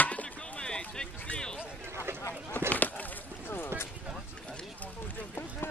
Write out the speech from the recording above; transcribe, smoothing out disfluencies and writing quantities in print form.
And Nakome take the field.